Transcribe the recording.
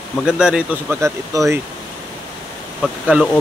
Maganda rito sapagkat ito'y pagkakaloob.